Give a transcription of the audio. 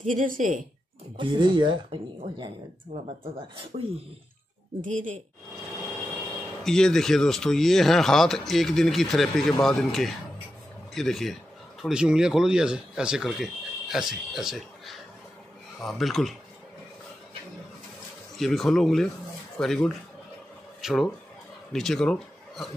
धीरे से। धीरे ही है। हो जाएगा थोड़ा बहुत। धीरे। ये देखिए दोस्तों, ये हैं हाथ एक दिन की थेरेपी के बाद इनके। ये देखिए, थोड़ी सी उंगलियां खोलो जी, ऐसे ऐसे करके, ऐसे ऐसे, हाँ बिल्कुल। ये भी खोलो उंगलियां, वेरी गुड। छोड़ो, नीचे करो।